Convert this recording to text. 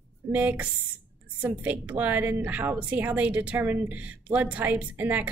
mix some fake blood and see how they determine blood types and that.